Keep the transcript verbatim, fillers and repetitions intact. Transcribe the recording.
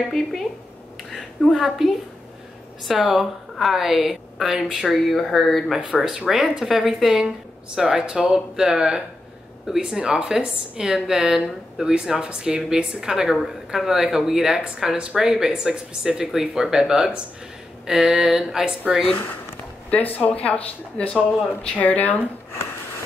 Baby, you happy? So I, I'm sure you heard my first rant of everything. So I told the, the leasing office, and then the leasing office gave me basically kind of like a, kind of like a Weed X kind of spray, but it's like specifically for bed bugs. And I sprayed this whole couch, this whole chair down.